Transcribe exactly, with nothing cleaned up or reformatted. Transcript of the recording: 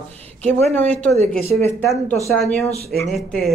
Qué bueno esto de que lleves tantos años en este.